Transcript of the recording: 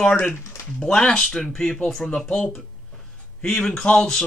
Started blasting people from the pulpit. He even called some